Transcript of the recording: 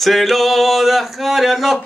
Se lo dejaré a los